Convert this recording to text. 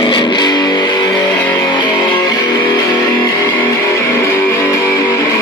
(no speech)